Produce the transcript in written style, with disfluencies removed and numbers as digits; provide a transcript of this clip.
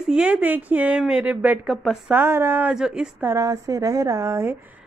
ये देखिए मेरे बेड का पसारा जो इस तरह से रह रहा है।